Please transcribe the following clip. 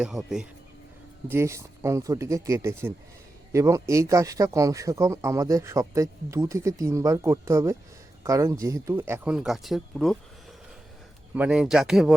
হবে যে অংশটিকে কেটেছেন। এবং এই কাজটা কমসে কম আমাদের সপ্তাহে 2 থেকে 3 বার করতে হবে, কারণ যেহেতু এখন গাছের পুরো মানে যাকে বলে।